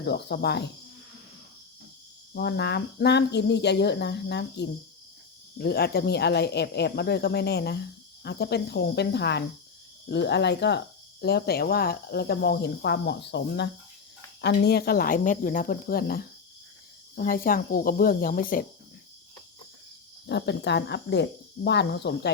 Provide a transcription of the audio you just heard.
ดวกสบาย เพราะน้ำกินนี่จะเยอะนะน้ำกิน หรืออาจจะมีอะไรแอบแอบมาด้วยก็ไม่แน่นะ อาจจะเป็นถงเป็นถ่าน หรืออะไรก็แล้วแต่ว่าเราจะมองเห็นความเหมาะสมนะ อันนี้ก็หลายเม็ดอยู่นะเพื่อนๆนะ ก็ให้ช่างปูกระเบื้องยังไม่เสร็จ ก็เป็นการอัปเดตบ้านของสมใจ